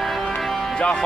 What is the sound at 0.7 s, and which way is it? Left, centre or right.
Speech, centre.